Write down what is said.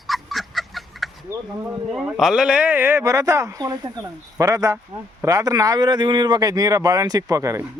ಅಲ್ಲಲೇ ಏ ಬರತಾ ಬರತಾ, ರಾತ್ರಿ ನಾವಿರೋದು ಇವ್ನು ಇರ್ಬೇಕಾಯ್ತು, ನೀರ ಬಾಳೆಹಣ್ಣು ಸಿಕ್ಬೇಕಾರೆ.